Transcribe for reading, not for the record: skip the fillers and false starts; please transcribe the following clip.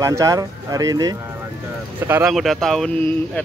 Lancar hari ini. Lancar. Sekarang udah tahun.